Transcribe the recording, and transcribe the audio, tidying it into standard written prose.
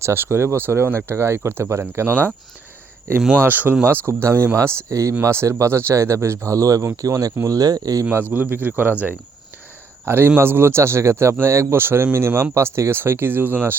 চাষ করে বছরে অনেক টাকা আয় করতে পারেন। কেননা এই মহাশোল মাছ খুব দামি মাছ, এই মাছের বাজার চাহিদা বেশ ভালো এবং কি অনেক মূল্যে এই মাছগুলো বিক্রি করা যায়। আর এই মাছগুলো চাষের ক্ষেত্রে আপনার এক বছরে মিনিমাম 5 থেকে 6 কেজি ওজন আসে।